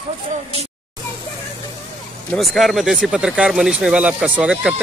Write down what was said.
नमस्कार, मैं देसी पत्रकार मनीष मेवाल आपका स्वागत करता।